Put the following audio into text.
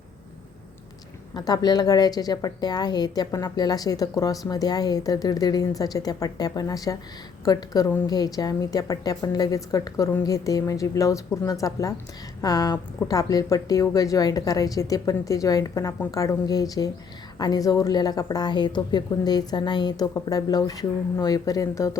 आता आपल्याला गळ्याच्या ज्या पट्ट्या आहेत त्या पण आपल्याला अशा इथं क्रॉसमध्ये आहे, तर 1.5-1.5 इंचाच्या त्या पट्ट्या पण अशा कट करून घ्यायच्या. मी त्या पट्ट्या पण लगेच कट करून घेते, म्हणजे ब्लाऊज पूर्णच आपला कुठं आपल्याला पट्टी उगाच जॉईंट करायची ते पण ते जॉईंट पण आपण काढून घ्यायचे. आणि जो उरलेला कपडा आहे तो फेकून द्यायचा नाही, तो कपडा ब्लाऊज शिवून होईपर्यंत तो.